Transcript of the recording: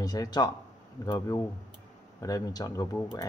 Mình sẽ chọn GPU. Ở đây mình chọn GPU của.